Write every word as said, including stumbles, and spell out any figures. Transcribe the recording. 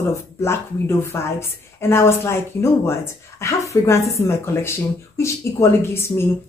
Of Black Widow vibes, and I was like, you know what, I have fragrances in my collection which equally gives me